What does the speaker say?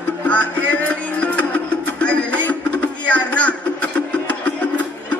A Evelyn y a Hernán.